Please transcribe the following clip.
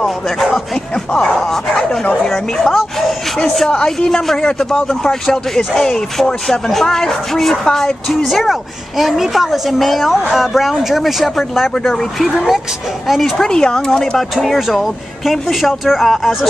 They're calling him. Aw, I don't know if you're a meatball. His ID number here at the Baldwin Park Shelter is A4753520. And Meatball is a male, brown German Shepherd Labrador Retriever mix, and he's pretty young, only about 2 years old. Came to the shelter as a